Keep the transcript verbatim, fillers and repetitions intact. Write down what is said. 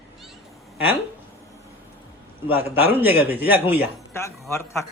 হ্যাঁ, বাহ, দারুণ জায়গা পেয়েছে, যা ঘুমিয়ে যা। ঘর থাকা।